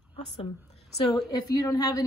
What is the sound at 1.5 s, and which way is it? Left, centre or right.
Speech, centre.